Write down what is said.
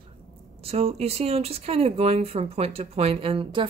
So you see, I'm just kind of going from point to point, and definitely.